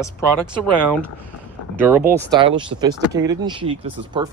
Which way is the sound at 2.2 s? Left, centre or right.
Centre.